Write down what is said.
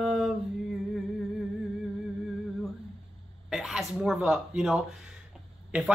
Love you. It has more of a, you know, if